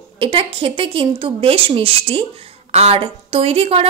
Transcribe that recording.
এটা খেতে কিন্তু বেশ মিষ্টি আর তৈরি করা।